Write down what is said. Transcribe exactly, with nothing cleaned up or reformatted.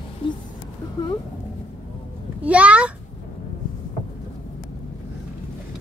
Mm-hmm. Yeah.